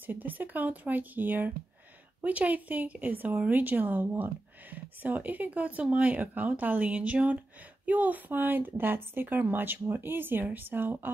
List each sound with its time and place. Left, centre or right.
0.0 s a woman's voice: right